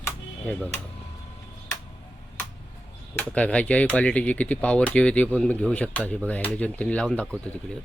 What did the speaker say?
हे बघा, काय खायच्याही क्वालिटीची, किती पॉवरची आहे ते पण घेऊ शकता. हे बघा, हॅलोजन त्यांनी लावून दाखवतो तिकडे.